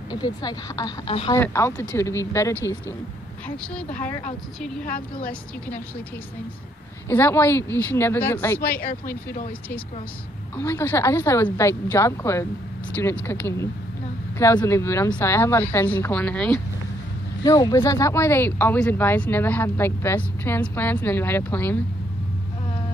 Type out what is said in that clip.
If it's like a higher altitude, it'd be better tasting. Actually, the higher altitude you have, the less you can actually taste things. Is that why you should never get like... That's why airplane food always tastes gross. Oh my gosh, I just thought it was like Job Corps students cooking. No. 'Cause that was really rude. I'm sorry. I have a lot of friends in culinary. No, but is that why they always advise never have like breast transplants and then ride a plane?